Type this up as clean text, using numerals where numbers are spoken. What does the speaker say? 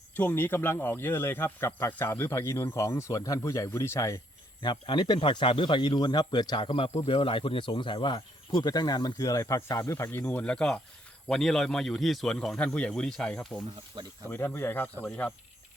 ช่วงนี้กำลังออกเยอะเลยครับกับผักสาบหรือผักอีนูนของสวนท่านผู้ใหญ่วุฒิชัยนะครับอันนี้เป็นผักสาบหรือผักอีนูนครับเปิดฉากเข้ามาปุ๊บเดี๋ยวหลายคนจะสงสัยว่าพูดไปตั้งนานมันคืออะไรผักสาบหรือผักอีนูนแล้วก็วันนี้เรามาอยู่ที่สวนของท่านผู้ใหญ่วุฒิชัยครับผม ครับสวัสดีครับ สวัสดีท่านผู้ใหญ่ครับสวัสดีครับ